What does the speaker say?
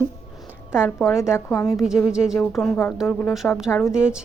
তারপরে দেখো আমি ভিজে ভিজে যে উঠোন ঘরদোরগুলো সব ঝাড়ু দিয়েছি।